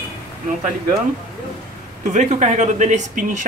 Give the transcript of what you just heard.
Não tá ligando. Tu vê que o carregador dele é spinning.